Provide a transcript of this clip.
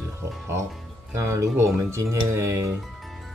好，那如果我们今天呢？